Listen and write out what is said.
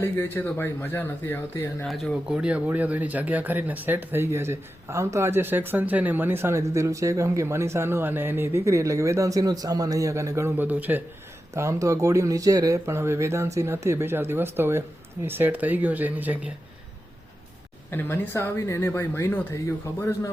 ગઈ છે તો ભાઈ મજા નથી આવતી. અને આ જો ગોળિયા બોળિયા તો એની જગ્યા કરીને સેટ થઈ ગયા છે. આમ તો આ જે સેક્શન છે ને મનીષાને દીધેલું છે, કેમ કે મનીષાનું અને એની દીકરી એટલે કે વેદાંશીનું જ સામાન અહીંયા કને ઘણું બધું છે. તો આમ તો આ ગોળિયું નીચે રહે, પણ હવે વેદાંશી નથી 2-4 દિવસ, તો હવે એ સેટ થઈ ગયું છે એની જગ્યાએ. અને મનીષા આવીને એને ભાઈ મહિનો થઈ ગયો, ખબર જ ના.